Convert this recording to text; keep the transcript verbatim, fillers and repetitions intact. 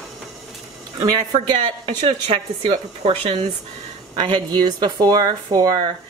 I mean, I forget, I should have checked to see what proportions I had used before for.